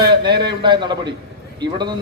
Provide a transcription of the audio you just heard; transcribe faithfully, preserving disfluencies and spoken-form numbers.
നേരെയുണ്ടായ നടപടി ഇവിടെ നിന്ന്.